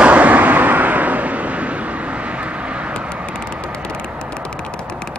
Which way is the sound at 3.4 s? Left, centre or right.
Centre.